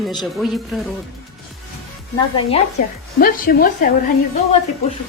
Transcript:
Неживої природи. На заняттях ми вчимося організовувати пошукові.